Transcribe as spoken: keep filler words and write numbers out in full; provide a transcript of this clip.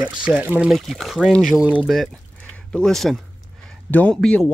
Upset. I'm gonna make you cringe a little bit. But listen, don't be a